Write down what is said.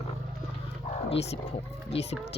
26 27.